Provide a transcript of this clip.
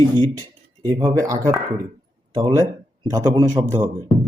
ইট এভাবে আঘাত করি তাহলে ধাতবর্ণ শব্দ হবে।